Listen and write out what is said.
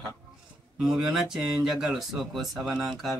Mu byonna kyenjagala osooka osaba Nankabirwa.